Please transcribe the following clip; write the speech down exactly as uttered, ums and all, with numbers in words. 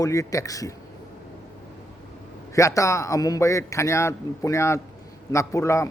Taxi हे आता मुंबईत, ठाण्यात, पुण्यात, नागपूरला.